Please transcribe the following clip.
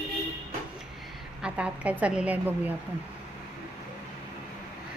आता आत काय चाललेलं आहे बघूया आपण.